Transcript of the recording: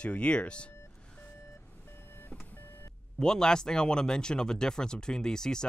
2 years. One last thing I want to mention of a difference between the C7